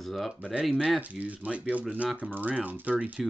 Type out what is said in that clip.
Up, but Eddie Mathews might be able to knock him around. 32.